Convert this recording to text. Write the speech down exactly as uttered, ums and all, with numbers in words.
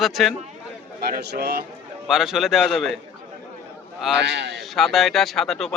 যাচ্ছেন? বারোশো। বারোশো হলে দেওয়া যাবে। আর সাদা, এটা সাদা টোপা।